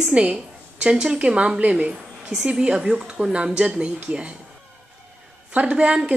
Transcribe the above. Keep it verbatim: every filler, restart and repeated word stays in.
ने चंचल के मामले में किसी भी अभियुक्त को नामजद नहीं किया है। फर्द बयान के।